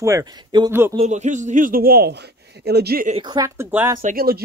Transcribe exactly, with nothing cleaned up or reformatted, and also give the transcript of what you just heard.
Swear. It would look, look, look. Here's here's the wall. It legit, it cracked the glass. Like, it legit.